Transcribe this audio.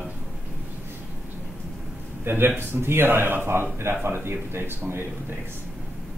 Den representerar i alla fall i det här fallet e på x gånger e på x.